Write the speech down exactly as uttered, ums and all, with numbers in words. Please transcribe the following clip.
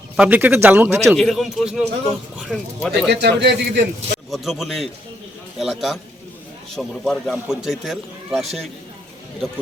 পাবলিককে জাল নোট দিচ্ছেন? এরকম প্রশ্ন ক- করেন। ভদ্রপল্লী এলাকা, সমরূপার গ্রাম পঞ্চায়েতের পাশেই এটা।